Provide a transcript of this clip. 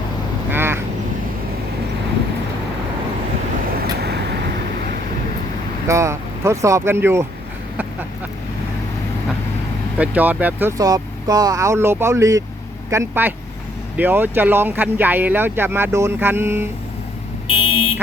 ก็ทดสอบกันอยู่ ก็จอดแบบทดสอบก็เอาหลบเอาหลีกกันไป เดี๋ยวจะลองคันใหญ่แล้วจะมาโดนคัน